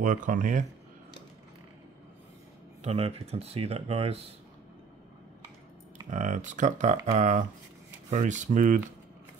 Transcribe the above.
Work on here. Don't know if you can see that, guys. It's got that very smooth.